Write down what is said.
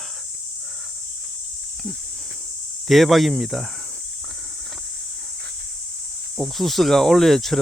대박입니다. 옥수수가 올해처럼.